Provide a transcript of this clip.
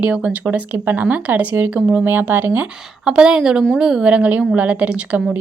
Video கொஞ்சம் கூட skip பண்ணாமல் கடைசி வரைக்கும் முழுமையாக பாருங்கள். அப்போ தான் இதோட முழு விவரங்களையும் உங்களால் தெரிஞ்சுக்க முடியும்.